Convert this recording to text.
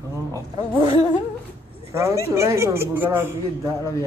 Oh. Rebu. Kau tu lah yang rebu, kalau aku idak lah.